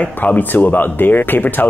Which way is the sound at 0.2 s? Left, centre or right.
Left.